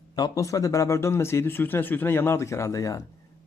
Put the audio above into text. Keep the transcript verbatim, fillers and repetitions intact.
Atmosferde beraber dönmeseydi sürtüne sürtüne yanardık herhalde yani.